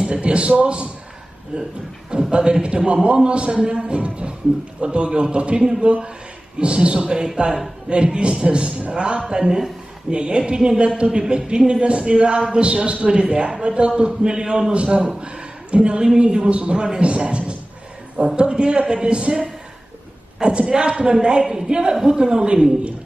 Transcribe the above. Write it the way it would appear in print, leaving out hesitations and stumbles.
Tiesos, pavergti mamonos, ane, kuo daugiau to pinigo, įsisuka į tą vergystės ratą, ne? Ne jie pinigą turi, bet pinigas kai vergus juos turi, dreba dėl tų milijonų savo. Tai nelaimingi mūsų broliai ir sesės. O duok Dieve, kad visi atsigręžtumėm veidą į Dievą ir būtumėm laimingi.